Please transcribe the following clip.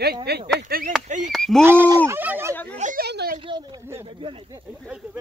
¡Ey, ey, ey, ey, ey! ¡Mu! Ahí viene, ahí viene, ahí viene.